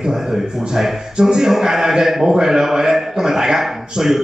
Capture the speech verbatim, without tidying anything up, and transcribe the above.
都係一對夫妻。總之好簡單嘅啫，冇佢哋兩位咧，今日大家唔需要。